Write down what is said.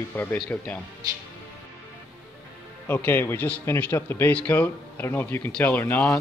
Put our base coat down. Okay, we just finished up the base coat. I don't know if you can tell or not.